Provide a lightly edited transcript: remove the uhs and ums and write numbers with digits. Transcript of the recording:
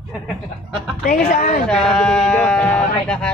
Thank you, saan? Sa.